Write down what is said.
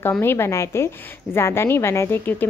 कम ही बनाए थे, ज़्यादा नहीं बनाए थे, क्योंकि।